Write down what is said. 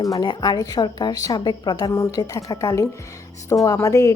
মানে আরেক সরকার সাবেক প্রধানমন্ত্রী থাকাকালীন। তো আমাদের।